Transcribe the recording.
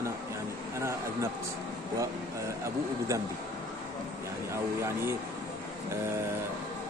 أنا اذنبت وابوء بذنبي، يعني أو يعني إيه.